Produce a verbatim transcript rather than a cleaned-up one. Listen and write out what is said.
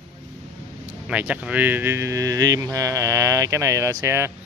Này chắc rim ha. À, cái này là xe.